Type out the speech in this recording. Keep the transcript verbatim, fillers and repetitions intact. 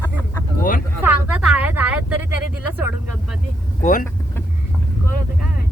कोण? सांगतात आहेत आहेत, तरी त्याने दिलं सोडून गणपती. कोण? कोण होतं काय माहिती.